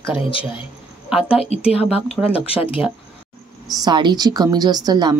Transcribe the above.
करायची आहे. आता इथे हा भाग थोडा लक्षात घ्या. साडीची कमी जास्त लांबी.